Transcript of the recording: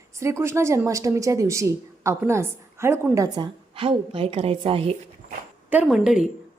श्रीकृष्ण जन्माष्टमीच्या दिवशी आपणास हळकुंडाचा हा उपाय करायचा आहे. तर मंडळी,